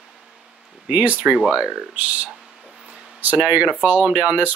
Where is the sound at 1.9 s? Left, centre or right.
Right.